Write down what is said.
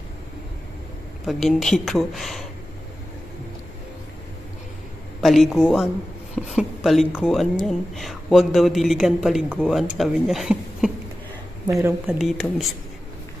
Pag hindi ko paliguan. Paliguan yan. Huwag daw diligan, paliguan, sabi niya. Mayroon pa dito isa.